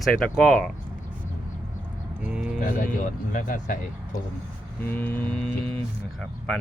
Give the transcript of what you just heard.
ใส่ตะกร้อ แล้วก็หยดแล้วก็ใส่โฟม นะครับปั้น